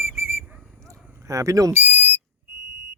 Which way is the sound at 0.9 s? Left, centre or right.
Right.